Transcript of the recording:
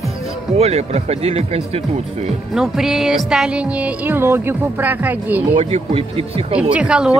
В школе проходили Конституцию. Ну, при Сталине и логику проходили. Логику и психологию. И психологию.